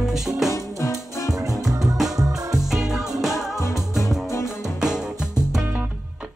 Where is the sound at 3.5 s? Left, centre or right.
Left.